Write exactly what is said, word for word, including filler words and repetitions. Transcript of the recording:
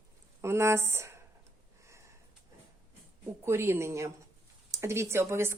У нас укорінення. Дивіться, обов'язково.